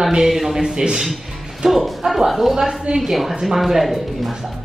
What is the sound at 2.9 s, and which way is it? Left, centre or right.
Speech, right.